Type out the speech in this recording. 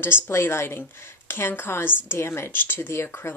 Display lighting can cause damage to the acrylic.